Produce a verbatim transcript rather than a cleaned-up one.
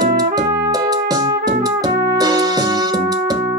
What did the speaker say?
(no speech)